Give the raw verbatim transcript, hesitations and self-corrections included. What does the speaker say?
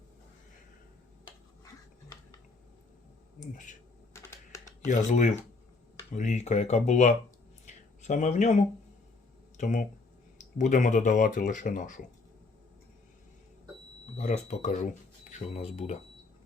Ось. Я злив олійка, яка була саме в ньому, тому будемо додавати лише нашу. Зараз покажу, що в нас буде.